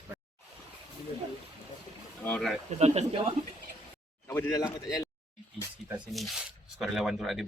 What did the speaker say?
Alright. Kalau dia dah lama tak jalan. Di sekitar sini, sukarelawan tu ada.